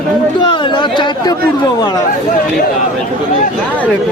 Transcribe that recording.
দুটো চারটে পূর্ব পাড়া।